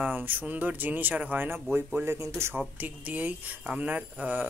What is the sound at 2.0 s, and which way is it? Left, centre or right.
Speech, right.